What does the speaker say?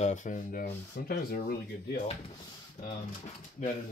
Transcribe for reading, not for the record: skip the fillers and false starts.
And sometimes they're a really good deal. Better